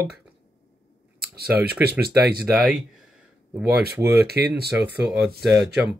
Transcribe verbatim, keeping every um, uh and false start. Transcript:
So it's Christmas Day today. The wife's working, so I thought I'd uh, jump.